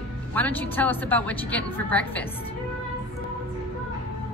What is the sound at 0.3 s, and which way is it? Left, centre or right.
A woman's voice, centre.